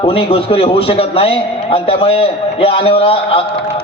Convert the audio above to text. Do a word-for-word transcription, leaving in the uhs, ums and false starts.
कोणी घुसखोरी होऊ शकत नाही आणि त्यामुळे या आनेवाला.